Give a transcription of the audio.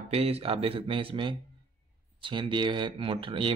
पे आप देख सकते हैं इसमें चेन दिए हुए हैं मोटर, ये।